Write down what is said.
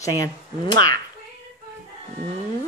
Shan. Mwah.